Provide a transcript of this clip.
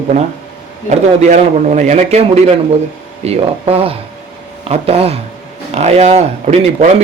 இருப்பனா? அடுத்த வந்து ஏளனம் பண்ணுவேனா? எனக்கே முடியலன்னும் போது ஐயோ அப்பா ஆத்தா ஆயா அப்படின்னு நீ புலம்பி.